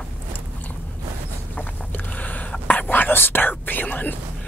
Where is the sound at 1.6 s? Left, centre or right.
Left.